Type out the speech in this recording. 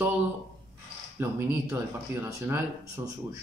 Todos los ministros del Partido Nacional son suyos.